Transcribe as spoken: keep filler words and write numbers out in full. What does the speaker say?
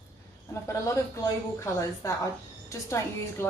And I've got a lot of global colours that I just don't use global.